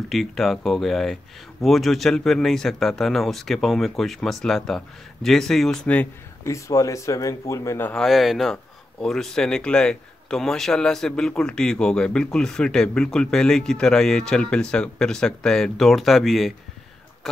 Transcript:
ठीक ठाक हो गया है। वो जो चल फिर नहीं सकता था ना, उसके पाँव में कुछ मसला था। जैसे ही उसने इस वाले स्विमिंग पूल में नहाया है ना और उससे निकला है तो माशाल्लाह से बिल्कुल ठीक हो गए, बिल्कुल फिट है, बिल्कुल पहले की तरह ये चल फिर सकता है, दौड़ता भी है।